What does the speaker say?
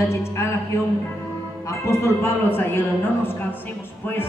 Chi ch'alaj yom apóstol Pablo tzet yel: No nos cansemos, pues.